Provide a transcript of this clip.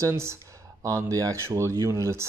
On the actual unit itself.